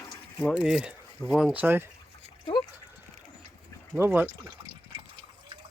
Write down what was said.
No i włączaj. Tu? No.